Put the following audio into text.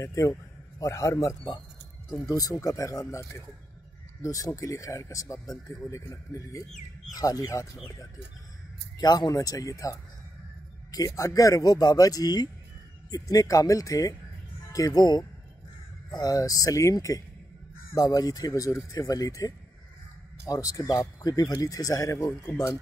रहते हो और हर मर्तबा तुम दूसरों का पैगाम लाते हो, दूसरों के लिए खैर का सबब बनते हो, लेकिन अपने लिए खाली हाथ लौट जाते हो। क्या होना चाहिए था कि अगर वो बाबा जी इतने कामिल थे कि वो सलीम के बाबा जी थे, बुज़ुर्ग थे, वली थे, और उसके बाप के भी वली थे, ज़ाहिर है वो उनको मानते।